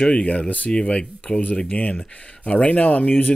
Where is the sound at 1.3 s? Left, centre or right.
Left.